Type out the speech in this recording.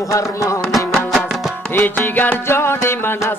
ارمان من است، ای جگر جان من است.